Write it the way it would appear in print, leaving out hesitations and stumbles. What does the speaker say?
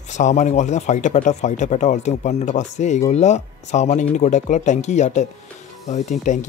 සාමාන්‍යයෙන් ඔයාලා දැන් ෆයිටර් පැටව අලුතෙන් උපන්නට පස්සේ ඒගොල්ලෝ සාමාන්‍යයෙන් ඉන්නේ ගොඩක් වෙලාවට ටැංකිය යට. ඉතින් ටැංකිය.